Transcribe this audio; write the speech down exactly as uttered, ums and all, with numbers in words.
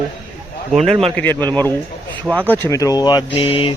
Gondal market યાર્ડમાં તમારું સ્વાગત છે. મિત્રો, આજની.